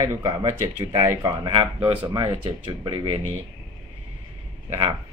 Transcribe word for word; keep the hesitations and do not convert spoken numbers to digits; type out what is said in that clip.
ดูก่อนว่าเจ็บจุดใดก่อนนะครับ โดยส่วนมากจะเจ็บจุดบริเวณนี้ นะครับ